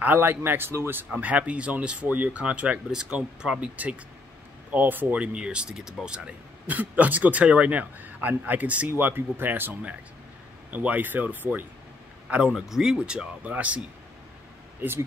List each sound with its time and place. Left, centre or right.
0.0 s speech: right
1.1 s speech: centre
12.3 s speech: centre
14.8 s speech: right